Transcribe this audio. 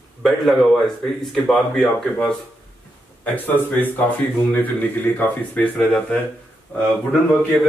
Bed लगा हुआ है इस पे। इसके बाद भी आपके पास एक्स्ट्रा स्पेस काफी घूमने फिरने के लिए काफी स्पेस रह जाता है। वुडन वर्क की अगर